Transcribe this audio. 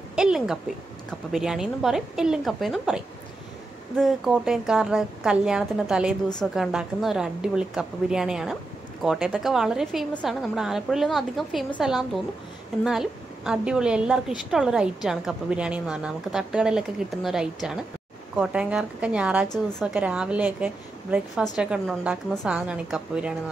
എല്ലും കപ്പയും. കപ്പ ബിരിയാണി എന്നും പറയും, എല്ലും കപ്പയെന്നും പറയും. ഇത് കോട്ടയംകാരുടെ കല്യാണത്തിന്റെ തലേ ദിവസമൊക്കെ ഉണ്ടാക്കുന്ന ഒരു അടിപൊളി കപ്പ ബിരിയാണിയാണ്. കോട്ടയത്തൊക്കെ വളരെ ഫേമസ് ആണ്. നമ്മുടെ ആലപ്പുഴയിലൊന്നും അധികം ഫേമസ് അല്ലാന്ന് തോന്നുന്നു. എന്നാലും അടിപൊളി എല്ലാവർക്കും ഇഷ്ടമുള്ളൊരു ഐറ്റമാണ് കപ്പ ബിരിയാണി എന്ന് പറഞ്ഞാൽ. നമുക്ക് തട്ടുകടയിലൊക്കെ കിട്ടുന്ന ഒരു ഐറ്റമാണ്. കോട്ടയംകാർക്കൊക്കെ ഞായറാഴ്ച ദിവസമൊക്കെ രാവിലെയൊക്കെ ബ്രേക്ക്ഫാസ്റ്റൊക്കെ ഉണ്ടാക്കുന്ന സാധനമാണ് ഈ കപ്പ ബിരിയാണി എന്ന്.